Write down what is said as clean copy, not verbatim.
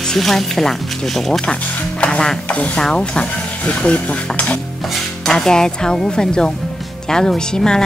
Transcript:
喜欢吃辣就多放，怕辣就少放，也可以不放。大概炒5分钟，加入喜马拉。